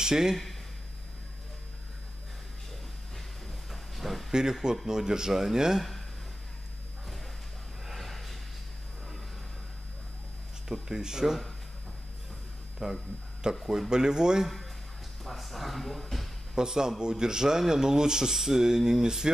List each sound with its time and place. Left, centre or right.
0.0 s speech: centre
3.7 s a sound: centre
4.3 s speech: centre
7.8 s a sound: centre
10.7 s speech: centre
12.7 s speech: centre
15.2 s speech: centre
16.5 s speech: centre